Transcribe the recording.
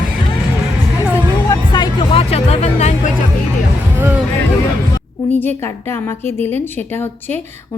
There's a new website you can watch 11 language of video. উনি যে কার্ডটা আমাকে দিলেন সেটা হচ্ছে।